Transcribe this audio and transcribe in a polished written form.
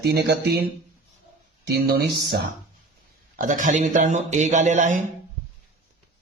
3 एका 3, 3 दोन्ही 6. आता खाली मित्रांनो 1 आलेला आहे.